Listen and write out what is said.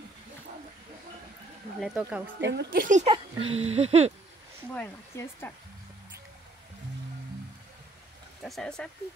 Le toca a usted. Yo no quería. Bueno, aquí está. ¿Está?